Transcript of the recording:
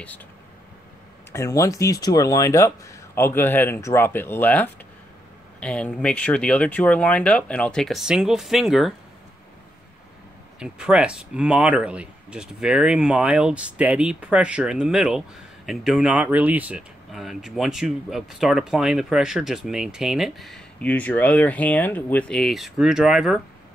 And once these two are lined up, I'll go ahead and drop it left and make sure the other two are lined up, and I'll take a single finger and press moderately, just very mild, steady pressure in the middle, and do not release it. Once you start applying the pressure, just maintain it. Use your other hand with a screwdriver.